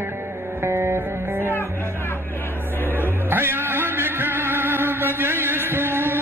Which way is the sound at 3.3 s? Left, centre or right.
Right.